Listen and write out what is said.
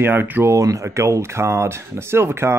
I've drawn a gold card and a silver card.